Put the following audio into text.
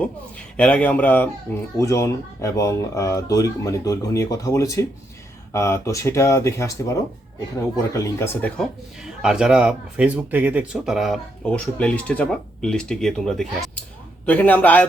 এর আগে আমরা ওজন এবং দৈর্ঘ্য মানে দৈর্ঘ্য নিয়ে কথা বলেছি, তো সেটা দেখে আসতে পারো। এখানে উপর একটা লিঙ্ক আছে, দেখো। আর যারা ফেসবুক থেকে দেখছো তারা অবশ্যই প্লেলিস্টে যাবা, প্লেলিস্টে গিয়ে তোমরা দেখে আসো। তো এখানে আমরা আয়তন।